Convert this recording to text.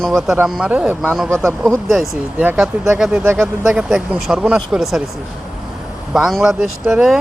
মানবতার আম্মারে মানবতা বহুত দেয়ছিস, দেখাতে দেখাতে দেখাতে দেখাতে একদম সর্বনাশ করে ছাড়িছিস বাংলাদেশটারে।